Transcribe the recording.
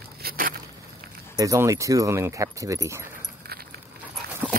There's only two of them in captivity.